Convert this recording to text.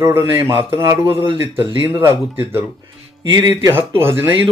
ಮಾತನಾಡುವುದರಲ್ಲಿ ತಲ್ಲೀನರಾಗುತ್ತಿದ್ದರು. ಈ ರೀತಿ 10-15.